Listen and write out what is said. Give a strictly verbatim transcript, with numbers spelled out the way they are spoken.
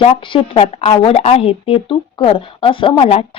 ज्या क्षेत्रात आवड आहे ते तू कर असं मला.